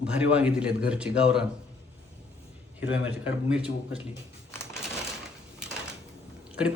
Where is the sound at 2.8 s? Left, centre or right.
Left.